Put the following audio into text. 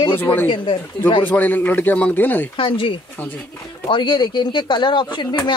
बुरुश वाली, के अंदर जो बुरुश वाली लड़कियां मांगती है ना। हाँ जी। हाँ जी। और ये देखिए इनके कलर ऑप्शन भी मैं।